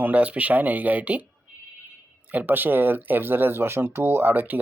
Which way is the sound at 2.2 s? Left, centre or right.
Right.